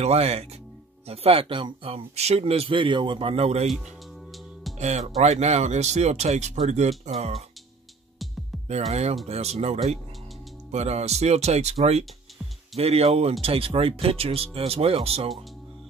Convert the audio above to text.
Lag. In fact, I'm shooting this video with my Note 8, and right now it still takes pretty good. There I am. There's the Note 8, but it still takes great video and takes great pictures as well. So